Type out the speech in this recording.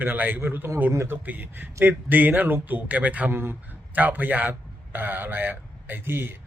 เป็นอะไรก็ไม่รู้ต้องลุ้นกันทุกปี นี่ดีนะลุงตู่แกไปทำเจ้าพระยาอะไรอะไอ้ที่